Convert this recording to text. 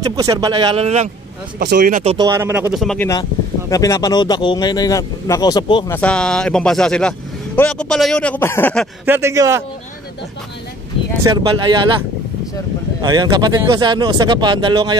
YouTube ko, Sir Val Ayala na lang. Pasuyo na, tutuwa naman ako doon sa makina na pinapanood ako. Ngayon ay nakausap ko, nasa ibang bansa sila. Uy, ako pala yun, ako pala. Sir, thank you ha. Sir Val Ayala. Sir Val Ayala. Ayan, kapatid ko sa ano, sa Gapan, dalawang Ayala.